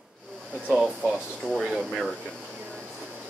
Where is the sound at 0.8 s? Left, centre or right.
Right.